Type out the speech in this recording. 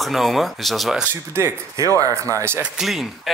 Genomen. Dus dat is wel echt super dik. Heel erg nice. Echt clean.